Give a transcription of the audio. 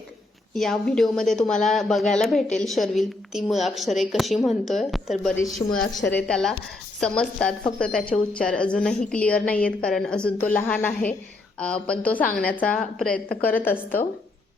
या व्हिडिओमध्ये तुम्हाला बघायला भेटेल शर्विल ती मुळाक्षरे कशी म्हणतोय. तर बरीचशी मुळाक्षरे त्याला समजतात, फक्त त्याचे उच्चार अजूनही क्लिअर नाही आहेत, कारण अजून तो लहान आहे, पण तो सांगण्याचा प्रयत्न करत असतो.